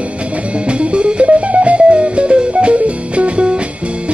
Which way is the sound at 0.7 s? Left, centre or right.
Right.